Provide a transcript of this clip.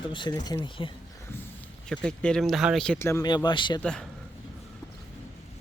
Bu sene teneke. Köpeklerim de hareketlenmeye başladı.